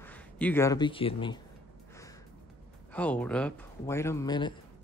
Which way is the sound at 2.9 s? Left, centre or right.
Centre.